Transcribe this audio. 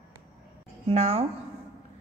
Now.